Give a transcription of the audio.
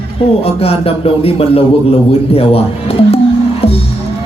โอ้ อาการดำดงนี่มันระวึกระวืนแถวว่ะ